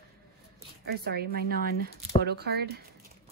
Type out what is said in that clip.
Or sorry, my non-photo card.